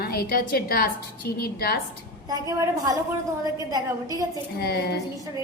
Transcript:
এটা হচ্ছে ডাস্ট, চিনির ডাস্ট। একেবারে ভালো করে তোমাদেরকে দেখাবো, ঠিক আছে? হ্যাঁ। একটু জিনিসটা।